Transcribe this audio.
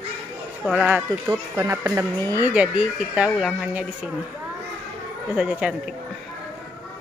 Sekolah tutup karena pandemi, jadi kita ulangannya di sini. Itu saja cantik.